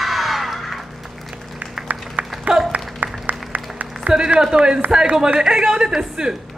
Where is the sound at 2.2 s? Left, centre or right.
Right.